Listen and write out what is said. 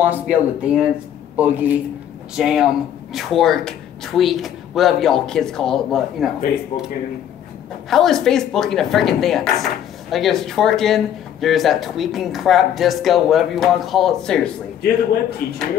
Wants to be able to dance, boogie, jam, twerk, tweak, whatever y'all kids call it, but you know. Facebooking. How is Facebooking a freaking dance? Like there's twerking, there's that tweaking crap, disco, whatever you want to call it, seriously. You're the web teacher.